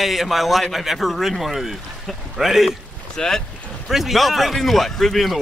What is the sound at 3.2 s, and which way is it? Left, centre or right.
Speech, centre.